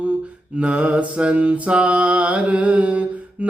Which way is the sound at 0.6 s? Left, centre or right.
Right.